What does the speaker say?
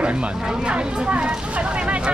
满。